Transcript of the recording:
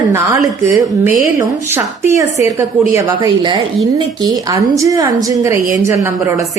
நாளுக்கு மேலும் சக்தியை சேர்க்கக்கூடிய வகையில இன்னைக்கு 5 5ங்கிற ஏஞ்சல் நம்பரோட.